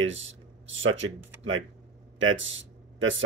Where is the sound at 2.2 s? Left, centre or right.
Right.